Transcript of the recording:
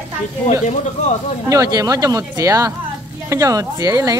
Nyuaj ces muab coj mus txiav, muab coj mus txiav ib leeg.